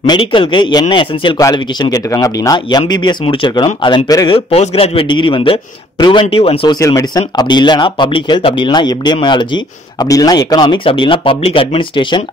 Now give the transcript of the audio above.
மெடிக்கலுக்கு என்ன essential qualification கேட்டிருக்காங்க அப்படின்னா எம்பிபிஎஸ் முடிச்சிருக்கணும். அதன் பிறகு post graduate degree வந்து preventive and social medicine, அப்படி இல்லைனா பப்ளிக் ஹெல்த், அப்படி இல்லைனா எபிடெமியாலஜி, அப்படி இல்லைனா எக்கனாமிக்ஸ், அப்படி இல்லைனா பப்ளிக் அட்மினிஸ்ட்ரேஷன்.